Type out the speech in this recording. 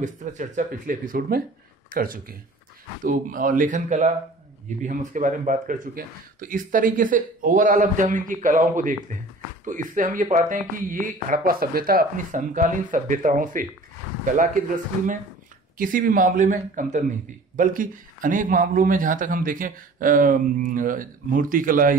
विस्तृत चर्चा पिछले एपिसोड में कर चुके हैं। तो लेखन कला, ये भी हम उसके बारे में बात कर चुके हैं। तो इस तरीके से ओवरऑल अब जब हम इनकी कलाओं को देखते हैं तो इससे हम ये पाते हैं कि ये हड़प्पा सभ्यता अपनी समकालीन सभ्यताओं से कला की दृष्टि में किसी भी मामले में कमतर नहीं थी, बल्कि अनेक मामलों में जहाँ तक हम देखें मूर्ति कला।